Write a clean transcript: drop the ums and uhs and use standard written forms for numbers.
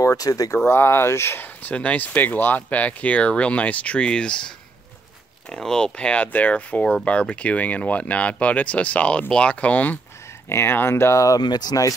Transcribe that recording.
Door to the garage. It's a nice big lot back here, real nice trees, and a little pad there for barbecuing and whatnot. But it's a solid block home, and it's nice.